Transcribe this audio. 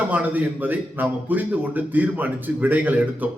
என்பதை நாம புரிந்து கொண்டு தீர்மானிச்சு விடைகள் எடுத்தோம்.